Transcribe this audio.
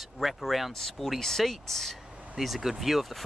Wraparound sporty seats. There's a good view of the